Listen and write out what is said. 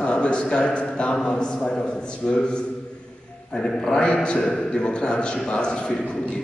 Aber es galt damals 2012 eine breite demokratische Basis für die Kundgebung.